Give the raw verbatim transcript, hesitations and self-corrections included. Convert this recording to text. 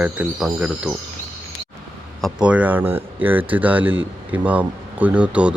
ത്തിൽ പങ്കെടുത്തു. അപ്പോഴാണ് ഇഅ്തിദാലിൽ ഇമാം ഖുനൂത്തോതുന്നത്.